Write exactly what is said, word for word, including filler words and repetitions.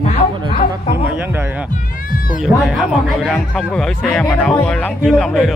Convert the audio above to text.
Nhưng mà vấn đề khu vực này là mọi người đang không có gửi xe mà đậu lấn chiếm lòng lề đường.